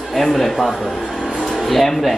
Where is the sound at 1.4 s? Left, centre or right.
Centre.